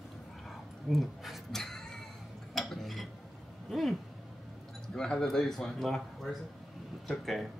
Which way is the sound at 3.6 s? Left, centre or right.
Centre.